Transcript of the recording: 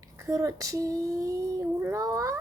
그렇지. 올라와.